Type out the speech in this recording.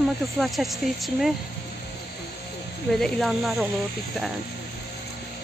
Amma qızlar çəkdiyi kimi belə ilanlar olur birdən.